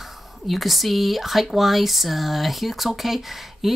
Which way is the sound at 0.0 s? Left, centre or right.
Centre.